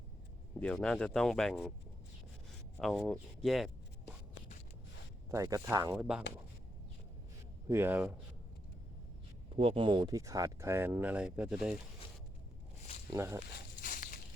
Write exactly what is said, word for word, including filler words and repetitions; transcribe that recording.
เดี๋ยวน่าจะต้องแบ่ง เอาแยก ใส่กระถางไว้บ้าง เผื่อ พวกหมู่ที่ขาดแคลนอะไรก็จะได้ นะฮะ